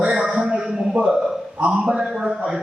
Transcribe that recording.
കുറെ വർഷങ്ങൾക്ക് മുമ്പ് അമ്പലപ്പുഴ.